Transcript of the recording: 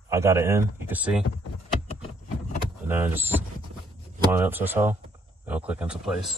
I got it in, you can see. And then just line up to so it'll click into place.